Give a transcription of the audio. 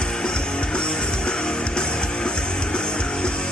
(no speech)